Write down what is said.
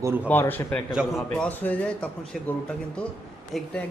গরু হবে। বড় শেপের একটা গরু হবে। যখন ক্রস হয়ে যায় তখন সে গরুটা কিন্তু একটা।